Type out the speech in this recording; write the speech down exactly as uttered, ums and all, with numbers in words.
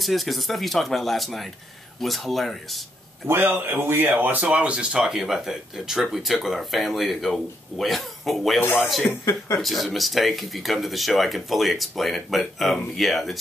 Because the stuff you talked about last night was hilarious. Well, we, yeah. Well, so I was just talking about the, the trip we took with our family to go whale, whale watching, which is a mistake. If you come to the show, I can fully explain it. But um, yeah, it's.